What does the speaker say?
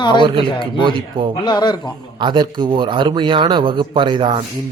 அவர்களுக்கு போதிப்போம். அதற்கு ஓர் அருமையான வகுப்பறைதான் இந்த.